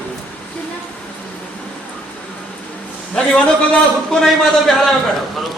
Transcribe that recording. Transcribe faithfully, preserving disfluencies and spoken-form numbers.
બાકી વાનો કોઈ દાડો છૂટકો નહીં માતા બેહાડા વગર.